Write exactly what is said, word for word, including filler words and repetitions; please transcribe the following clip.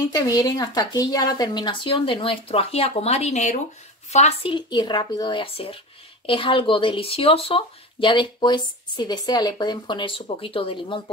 Miren, hasta aquí ya la terminación de nuestro ajiaco marinero, fácil y rápido de hacer. Es algo delicioso. Ya después, si desea, le pueden poner su poquito de limón.